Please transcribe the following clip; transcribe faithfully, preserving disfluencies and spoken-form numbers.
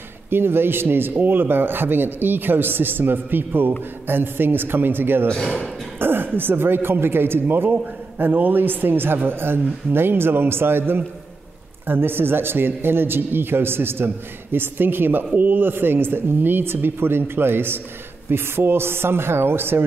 Innovation is all about having an ecosystem of people and things coming together. This is a very complicated model, and all these things have a, a names alongside them. And this is actually an energy ecosystem. It's thinking about all the things that need to be put in place before somehow